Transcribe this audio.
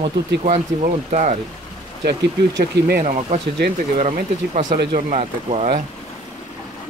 Tutti quanti volontari. C'è chi più, c'è chi meno, ma qua c'è gente che veramente ci passa le giornate qua, eh.